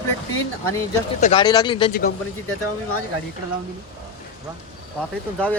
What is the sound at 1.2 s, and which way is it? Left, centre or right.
Speech, centre.